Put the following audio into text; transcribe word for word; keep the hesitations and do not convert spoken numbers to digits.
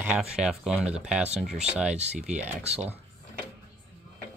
Half shaft going to the passenger side C V axle.